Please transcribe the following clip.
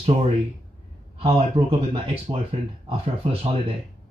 Story, how I broke up with my ex-boyfriend after our first holiday.